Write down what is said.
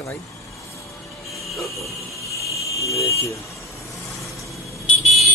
भाई। देखिए।